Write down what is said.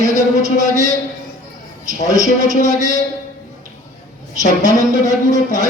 হাজার বছর আগে, 600 বছর আগে সর্বানন্দ ঠাকুরও প্রায়।